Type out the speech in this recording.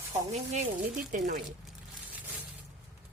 ของแห้งๆนิดๆหน่อยๆ